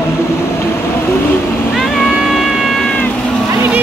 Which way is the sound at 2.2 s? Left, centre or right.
Centre.